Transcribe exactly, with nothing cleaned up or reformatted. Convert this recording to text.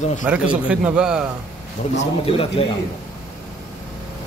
مراكز الخدمة بقى. مراكز الخدمة الكبيرة هتلاقي عندها.